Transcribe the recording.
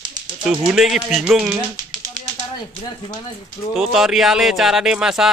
Suhune iki bingung. Tutorial cara yang benar gimana sih, Bro? Tutoriale carane masak.